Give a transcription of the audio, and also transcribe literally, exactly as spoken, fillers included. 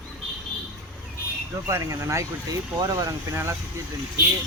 இதோ பாருங்க, இந்த நாய்க்குட்டி போகிற வரவங்க பின்னாலாம் சுற்றிட்டு இருந்துச்சு.